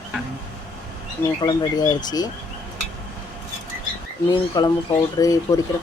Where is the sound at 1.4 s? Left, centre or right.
Centre.